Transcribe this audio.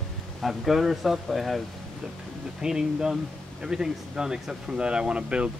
I have gutters up, I have the painting done. Everything's done except from that I want to build